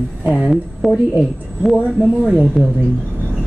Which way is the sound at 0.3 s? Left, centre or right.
Centre.